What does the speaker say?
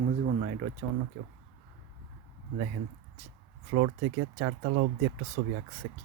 মুজিবুর না, এটা হচ্ছে অন্য কেউ। দেখেন ফ্লোর থেকে চারতলা অবধি একটা ছবি আঁকছে।